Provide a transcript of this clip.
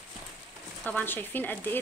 طبعا شايفين قد إيه.